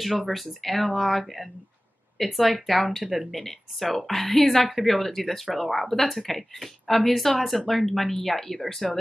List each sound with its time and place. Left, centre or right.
0.0 s speech: centre
3.3 s speech: centre